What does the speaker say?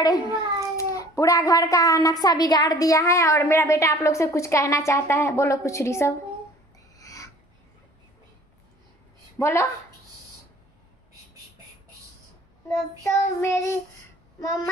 पूरा घर का नक्शा बिगाड़ दिया है। और मेरा बेटा आप लोग से कुछ कहना चाहता है, बोलो कुछ ऋषभ, बोलो। दोस्तों मेरी मम्मा।